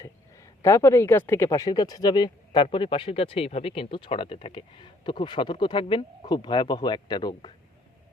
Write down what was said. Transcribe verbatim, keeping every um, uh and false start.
তারপরে এই গাছ থেকে পাশের গাছে যাবে, তারপরে পাশের গাছে, এইভাবে কিন্তু ছড়াতে থাকে। তো খুব সতর্ক থাকবেন, খুব ভয়াবহ একটা রোগ।